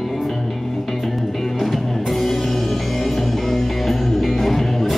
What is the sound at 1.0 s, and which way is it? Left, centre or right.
Music, centre.